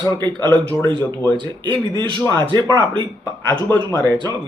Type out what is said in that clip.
કંઈક અલગ જોડાઈ જતું હોય છે. એ વિદેશીઓ આજે પણ આપણી આજુબાજુમાં રહે છે.